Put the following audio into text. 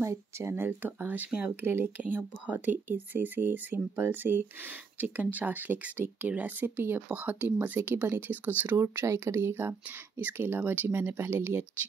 My channel. तो आज मैं आपके लिए लेके आई हूँ बहुत ही इजी सी सिंपल सी chicken shashlik stick की रेसिपी है। बहुत ही मज़े की बनी थी, इसको ज़रूर ट्राई करिएगा। इसके अलावा जी मैंने पहले लिया।